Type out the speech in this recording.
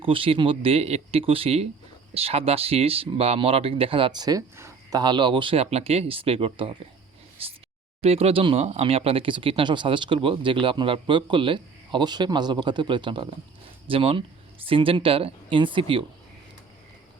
কুশির মধ্যে একটি কুশি সাদা শীষ বা মরাটিক দেখা যাচ্ছে, তাহলে অবশ্যই আপনাকে স্প্রে করতে হবে। স্প্রে করার জন্য আমি আপনাদের কিছু কীটনাশক সাজেস্ট করব, যেগুলো আপনারা প্রয়োগ করলে অবশ্যই মাজরা পোকাতে পরিত্রাণ পাবেন। যেমন সিনজেন্টার ইনসিপিও।